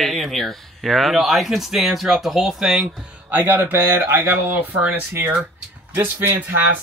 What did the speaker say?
In here. Yeah. You know, I can stand throughout the whole thing. I got a bed. I got a little furnace here. This fantastic.